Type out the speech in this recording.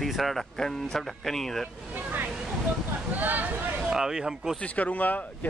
तीसरा ढक्कन, सब ढक्कन ही इधर। अभी हम कोशिश करूँगा कि।